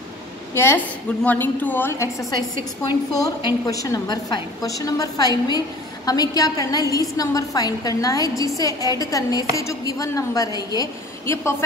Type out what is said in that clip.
Yes, good morning to all. Exercise 6.4 and question number 5. Question number 5 में हमें क्या करना है, least number find करना है जिसे ऐड करने से जो गिवन नंबर है ये परफेक्ट।